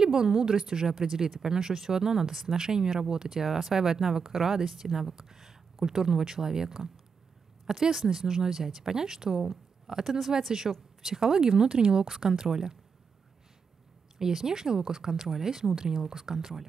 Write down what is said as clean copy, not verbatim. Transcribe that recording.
Либо он мудрость уже определит и поймет, что все одно надо с отношениями работать, осваивать навык радости, навык культурного человека. Ответственность нужно взять и понять, что это называется еще в психологии внутренний локус контроля. Есть внешний локус контроля, а есть внутренний локус контроля.